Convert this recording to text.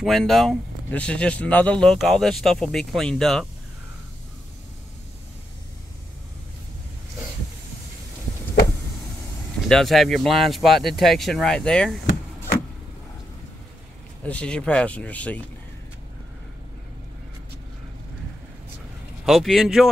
Window. This is just another look. All this stuff will be cleaned up. It does have your blind spot detection right there. This is your passenger seat. Hope you enjoy.